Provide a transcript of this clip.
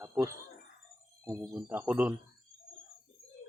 Tapos, kung pupunta ako doon,